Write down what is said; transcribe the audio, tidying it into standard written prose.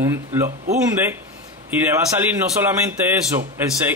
Lo hunde y le va a salir no solamente eso,